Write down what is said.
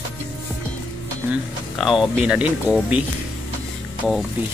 Ka-OB na din, Kobe. Kobe.